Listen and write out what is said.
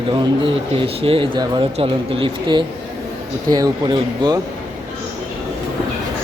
হেঁটে এসে যে আবারও চলন্ত লিফটে উঠে উপরে উঠবো।